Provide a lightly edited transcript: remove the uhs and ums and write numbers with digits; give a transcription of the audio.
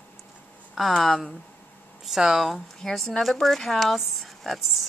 So here's another birdhouse. That's